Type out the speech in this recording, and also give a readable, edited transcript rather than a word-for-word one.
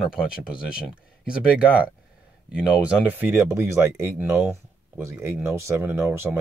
Punching position. He's a big guy. You know, he's undefeated. I believe he's like 8-0. Was he 8-0, 7-0 or something?